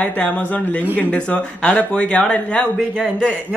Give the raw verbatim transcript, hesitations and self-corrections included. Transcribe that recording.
Amazon link ഉണ്ട്. So അവിടെ പോയി അവിടെ ഞാൻ ഉപയോഗിക്കാം. എന്റെ.